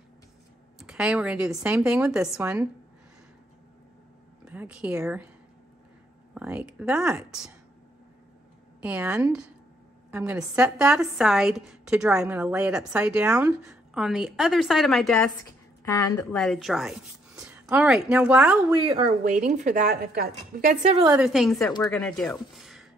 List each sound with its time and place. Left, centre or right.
0.7 s a woman's voice: centre
4.5 s a woman's voice: centre
6.3 s a woman's voice: centre
8.8 s a woman's voice: centre
15.8 s a woman's voice: centre
16.3 s a woman's voice: centre
18.9 s a woman's voice: right
21.2 s a woman's voice: centre